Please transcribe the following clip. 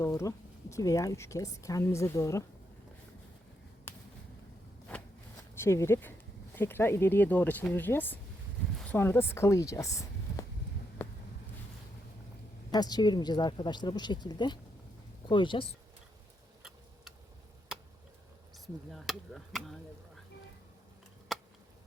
Doğru 2 veya 3 kez kendimize doğru çevirip tekrar ileriye doğru çevireceğiz. Sonra da sıkılayacağız. Ters çevirmeyeceğiz arkadaşlar. Bu şekilde koyacağız. Bismillahirrahmanirrahim.